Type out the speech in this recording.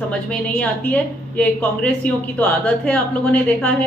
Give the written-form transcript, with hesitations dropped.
समझ में नहीं आती है। ये कांग्रेसियों की तो आदत है, आप लोगों ने देखा है।